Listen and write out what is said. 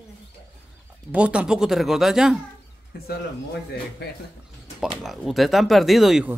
¿Vos tampoco te recordás ya? Solo muy se recuerda. Ustedes están perdidos, hijo.